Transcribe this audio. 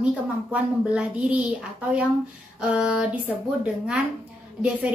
Kemampuan membelah diri atau yang disebut dengan